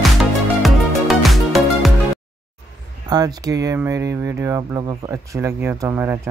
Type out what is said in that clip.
आज की ये मेरी वीडियो आप लोगों को अच्छी लगी हो तो मेरा।